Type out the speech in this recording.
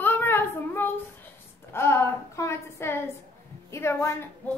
Whoever has the most comments that says either one will.